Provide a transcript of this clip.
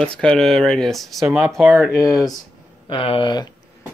Let's cut a radius. So my part is